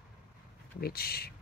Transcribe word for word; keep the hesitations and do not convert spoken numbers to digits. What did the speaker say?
Which